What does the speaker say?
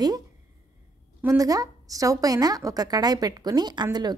ముందుగా స్టవ్ పైన ఒక కడాయి పెట్టుకుని అందులో